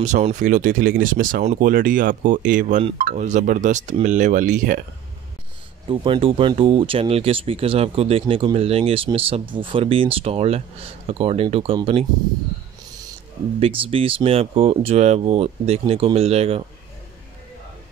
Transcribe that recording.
Sound feel होती थी, लेकिन इसमें साउंड क्वालिटी आपको A1 और ज़बरदस्त मिलने वाली है। 2.2.2 चैनल के स्पीकर्स आपको देखने को मिल जाएंगे। इसमें सब वूफर भी इंस्टॉल्ड है according to company. बिक्सबी इसमें आपको जो है वो देखने को मिल जाएगा।